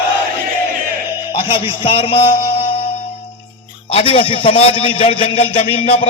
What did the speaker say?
આખા વિસ્તારમાં આદિવાસી સમાજની જળ, જંગલ, જમીનના.